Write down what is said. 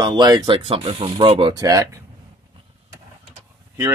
On legs like something from Robotech. Here